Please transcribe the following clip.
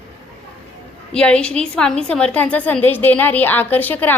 यावेळी श्री स्वामी समर्थांचा संदेश देणारी आकर्षक.